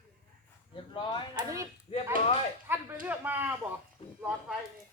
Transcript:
เรียบร้อย อันนี้ เรียบร้อย ท่านไปเลือกมาบอกหลอดไฟนี่